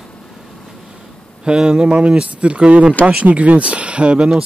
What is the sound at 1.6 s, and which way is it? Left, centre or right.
A man's voice, centre.